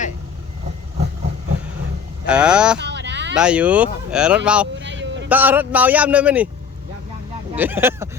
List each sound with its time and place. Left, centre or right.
0.9 s vehicle: right
2.2 s a man's voice: centre
2.7 s a sound: right
3.3 s a man's voice: centre
4.7 s vehicle: right
5.3 s a man's voice: centre
7.5 s speech: centre